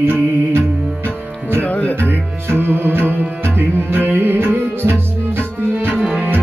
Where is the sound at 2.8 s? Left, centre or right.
Right.